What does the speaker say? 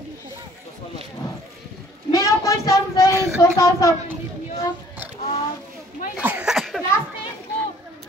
मेरो क्वेसन चाहिँ सोसल सम्बन्धी थियो। मैले क्लास 10को।